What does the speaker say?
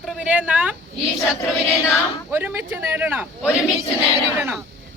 ശത്രുവിനെ നാം, ഈ ശത്രുവിനെ നാം ഒരുമിച്ച് നേടണം, ഒരുമിച്ച് നേരിടണം.